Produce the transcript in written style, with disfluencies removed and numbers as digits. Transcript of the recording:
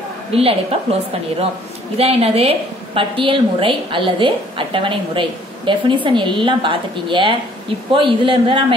வில்லடைப்பை close பண்ணிடுறோம். இதான் என்னது? பட்டியல் முறை அல்லது அட்டவணை முறை. டெஃபினிஷன் எல்லாம் பார்த்துட்டீங்க. இப்போ இதுல இருந்து நம்ம